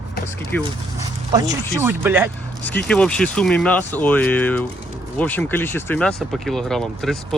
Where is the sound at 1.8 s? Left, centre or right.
Centre.